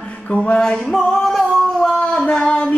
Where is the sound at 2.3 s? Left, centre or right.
Left.